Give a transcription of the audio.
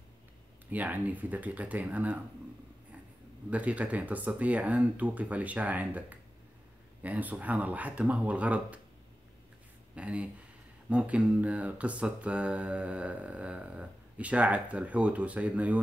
يعني في دقيقتين، أنا يعني دقيقتين تستطيع أن توقف الإشاعة عندك. يعني سبحان الله، حتى ما هو الغرض؟ يعني ممكن قصة إشاعة الحوت وسيدنا يونس.